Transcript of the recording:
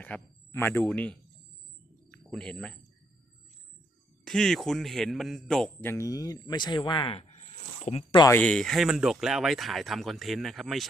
นะครับ มาดูนี่ คุณเห็นไหม ที่คุณเห็นมันดกอย่างนี้ไม่ใช่ว่า ผมปล่อยให้มันดกแล้วเอาไว้ถ่ายทำคอนเทนต์นะครับไม่ใช่